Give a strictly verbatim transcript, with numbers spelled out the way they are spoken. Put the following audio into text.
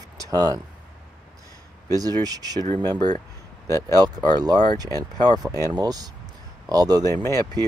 ton. Visitors should remember that elk are large and powerful animals, although they may appear